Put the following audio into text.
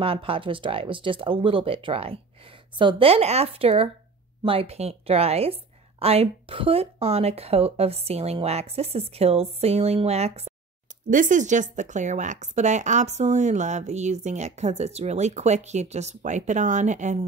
Mod Podge was dry. It was just a little bit dry. So then after my paint dries, I put on a coat of sealing wax. This is Kilz sealing wax. This is just the clear wax, but I absolutely love using it because it's really quick. You just wipe it on and